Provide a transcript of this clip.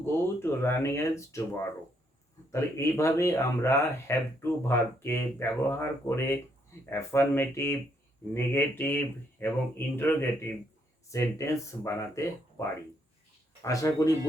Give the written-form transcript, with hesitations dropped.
Go to Raniganj tomorrow. তাহলে এইভাবে আমরা have to ভার্বকে ব্যবহার করে অ্যাফার্মেটিভ, নেগেটিভ এবং ইন্টারোগেটিভ সেন্টেন্স বানাতে পারি। আশা করি।